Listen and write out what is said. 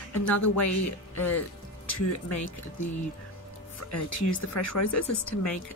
Another way to use the fresh roses is to make